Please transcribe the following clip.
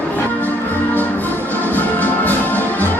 (no speech)